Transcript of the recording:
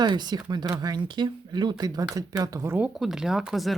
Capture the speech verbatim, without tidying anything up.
Вітаю всіх, мої дорогенькі. Лютий двадцять п'ятого року для козерогів.